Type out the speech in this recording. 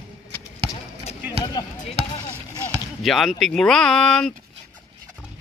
Diyan Tigmurant.